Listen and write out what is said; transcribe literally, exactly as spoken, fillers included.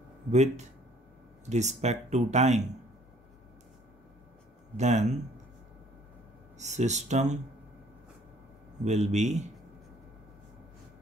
With respect to time, then system will be.